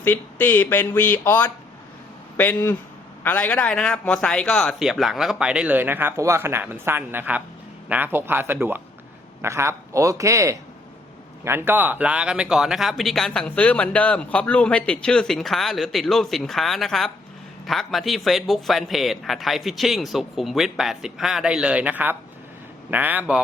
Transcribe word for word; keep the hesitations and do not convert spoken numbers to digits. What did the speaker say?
ซิตี้เป็น วีออส เป็นอะไรก็ได้นะครับ มอไซค์ก็เสียบหลังแล้วก็ไปได้เลยนะครับ เพราะว่าขนาดมันสั้นนะครับนะพกพาสะดวก นะครับ โอเค งั้นก็ลากันไปก่อนนะครับ วิธีการสั่งซื้อเหมือนเดิม crop รูปให้ติดชื่อสินค้าหรือติดรูปสินค้านะครับ ทักมาที่ Facebook Fanpage หทัยฟิชชิ่งสุขุมวิท แปดสิบห้า ได้เลยนะครับ นะบอก